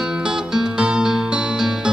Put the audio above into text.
(no speech)